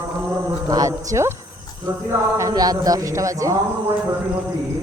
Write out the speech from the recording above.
আজও রাত 10টা বাজে।